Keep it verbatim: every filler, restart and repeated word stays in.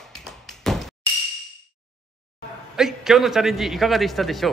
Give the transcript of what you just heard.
はい、今日のチャレンジいかがでしたでしょう。